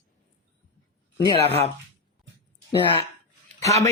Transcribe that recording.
เนี่ยแหละครับ เนี่ยถ้าไม่